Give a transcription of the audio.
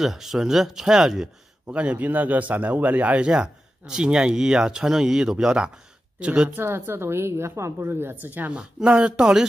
孙子传下去，我感觉比那个300、500的压岁钱，纪念意义啊，传承意义都比较大。这东西越换不是越值钱吗？那到底。